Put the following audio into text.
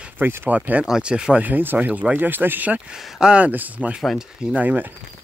3 to 5 p.m. ITF Friday Evening, Surrey Hills Radio Station Show. And this is my friend, you name it.